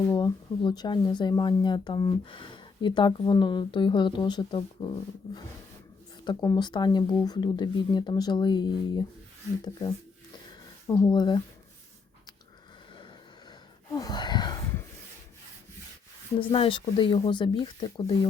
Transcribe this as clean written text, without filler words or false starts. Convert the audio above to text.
Було влучання, займання там. І так воно, той гуртожиток в такому стані був, люди бідні там жили і таке горе. Ой. Не знаєш, куди його забігти, куди його.